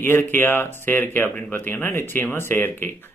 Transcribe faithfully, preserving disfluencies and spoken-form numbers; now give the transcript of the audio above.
இயற்கையா செயற்கை அப்படின்னு பார்த்தீங்கன்னா நிச்சயமாக செயற்கை.